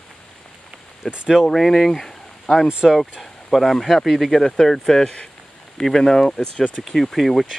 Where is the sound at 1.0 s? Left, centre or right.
Centre.